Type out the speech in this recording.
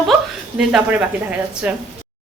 দেন তারপরে বাকি দেখা যাচ্ছে।